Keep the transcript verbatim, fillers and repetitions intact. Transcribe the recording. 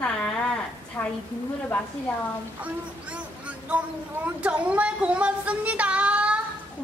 아, 자, 이 빗물을 마시렴. 음, 음, 음, 음, 정말 고맙습니다.